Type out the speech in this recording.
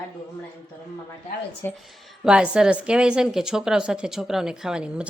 લાડુ હમણાં એમ તો રમવા માટે આવે છે. વાહ, સરસ. કહેવાય છે ને કે છોકરાઓ સાથે છોકરાઓને ખાવાની મજા.